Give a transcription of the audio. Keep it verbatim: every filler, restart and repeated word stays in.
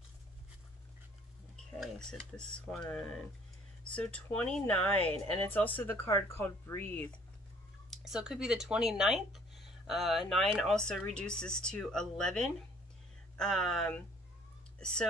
Okay, so this one. So twenty-nine, and it's also the card called Breathe. So it could be the twenty-ninth. Uh, nine also reduces to eleven. Um, so.